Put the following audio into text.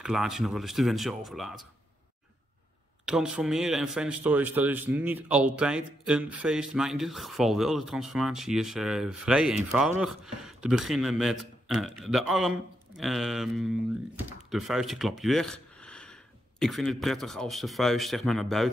Articulatie nog wel eens te wensen overlaten. Transformeren en FansToys, dat is niet altijd een feest, maar in dit geval wel. De transformatie is vrij eenvoudig. Te beginnen met de arm, de vuistje klap je weg. Ik vind het prettig als de vuist zeg maar naar buiten.